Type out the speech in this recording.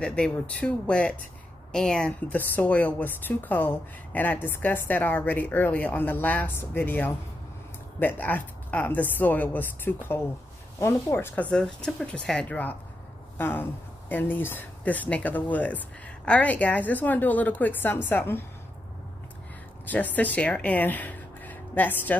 That they were too wet and the soil was too cold. And I discussed that already earlier on the last video, that the soil was too cold on the porch because the temperatures had dropped in this neck of the woods. All right, guys, just want to do a little quick something, something just to share, and that's just.